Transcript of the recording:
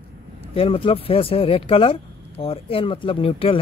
L मतलब face है red colour और एन मतलब न्यूट्रल।